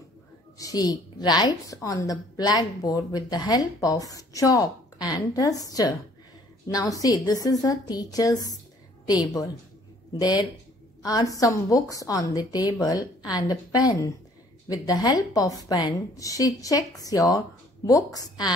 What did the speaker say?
She writes on the blackboard with the help of chalk and duster. Now see, this is a teacher's table. There are some books on the table and a pen. With the help of pen, she checks your books.